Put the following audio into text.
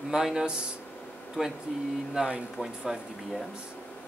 Minus 29.5 dBms.